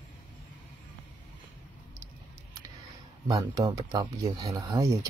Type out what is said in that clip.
បានបន្ទាប់យើងហាន់ហើយយើង។